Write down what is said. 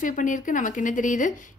பண்ணியிருக்கு. நமக்கு என்ன தெரியுது?